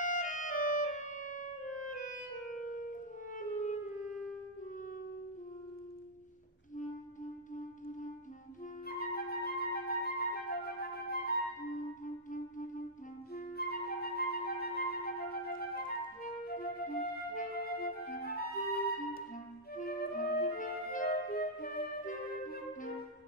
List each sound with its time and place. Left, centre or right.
0.0 s clarinet: left
7.5 s music: left
8.8 s flute: left
12.0 s music: left
13.3 s flute: left